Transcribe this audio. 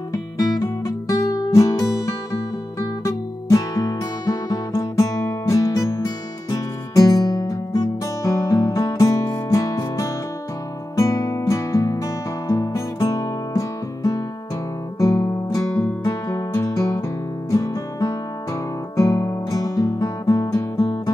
(no speech)